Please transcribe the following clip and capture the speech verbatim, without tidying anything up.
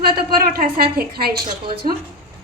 અથવા તો પરોઠા સાથે ખાઈ શકો છો.